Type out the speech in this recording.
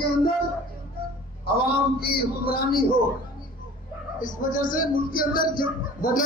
अंदर अवाम की हुक्मरानी हो। इस वजह से मुल्क के अंदर।